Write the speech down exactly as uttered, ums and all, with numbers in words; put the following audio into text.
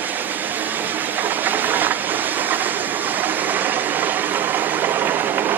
(no speech)